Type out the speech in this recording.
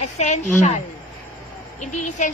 Essential. Hindi essential.